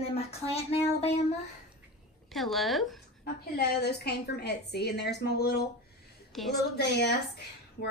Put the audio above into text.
And then my Clanton, Alabama pillow. My pillow, those came from Etsy. And there's my little desk.